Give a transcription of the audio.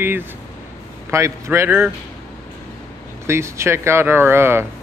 Pipe threader. Please check out our